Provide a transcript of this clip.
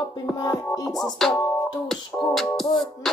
Hapi ma i cën stop. Tu shku për.